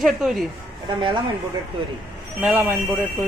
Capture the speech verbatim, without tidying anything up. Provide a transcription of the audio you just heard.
কিসের তৈরি? এটা মেলামাইন বোর্ডের তৈরি। মেলামাইন বোর্ডের তৈরি।